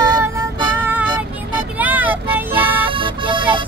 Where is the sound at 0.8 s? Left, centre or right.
Centre.